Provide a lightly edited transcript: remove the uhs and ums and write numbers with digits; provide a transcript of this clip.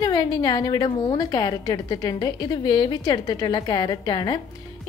ഇതിനു വേണ്ടി ഞാനിവിടെ 3 ക്യാരറ്റ് എടുത്തിട്ടുണ്ട്. ഇത് വേവിച്ചെടുത്തിട്ടുള്ള ക്യാരറ്റാണ്.